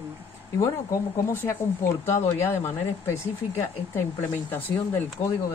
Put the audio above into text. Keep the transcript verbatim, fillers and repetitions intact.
Y bueno, ¿cómo, cómo se ha comportado ya de manera específica esta implementación del Código de